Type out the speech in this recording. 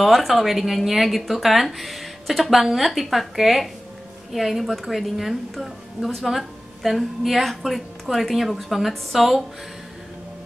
Kalau weddingannya gitu kan cocok banget dipakai ya. Ini buat ke weddingan tuh gemes banget dan dia quality-nya bagus banget. So.